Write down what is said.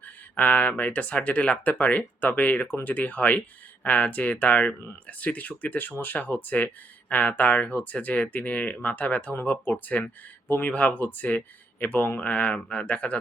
এটা সার্জারি লাগতে পারে। তবে এরকম যদি হয় যে তার স্মৃতিশক্তিতে সমস্যা হচ্ছে, তার হচ্ছে যে তিনি মাথা ব্যথা অনুভব করছেন, বমি ভাব হচ্ছে এবং দেখা যাচ্ছে।